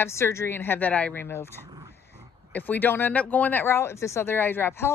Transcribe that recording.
Have surgery and have that eye removed. If we don't end up going that route, if this other eye drop helps,